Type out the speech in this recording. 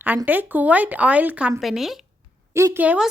అంటే Kuwait oil company. ఈ KO.